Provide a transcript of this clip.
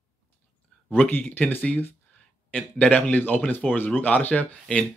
Rookie tendencies. And that definitely leaves openings for Zarrukh Adashev. And